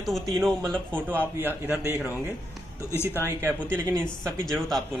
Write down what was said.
तो वो तीनों मतलब फोटो आप इधर देख रहे होंगे, तो इसी तरह की कैप होती है, लेकिन इन सब की जरूरत आपको।